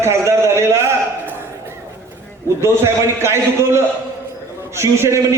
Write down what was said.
खासदार झालेला उद्धव साहेबांनी काय दुखवलं? शिवसेनेमध्ये.